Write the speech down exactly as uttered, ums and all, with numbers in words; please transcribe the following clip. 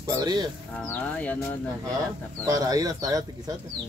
Cuadrillas. Ajá, ya no Ajá, para ir hasta allá a Tiquisate.